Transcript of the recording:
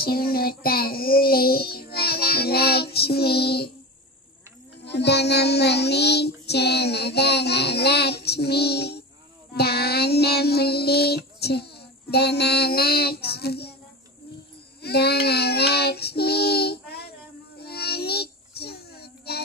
తల్లి లక్ష్మి, ధనమునిచ్చిన ధనలక్ష్మి, దానములిచ్చు ధనలక్ష్మి, ధనలక్ష్మి.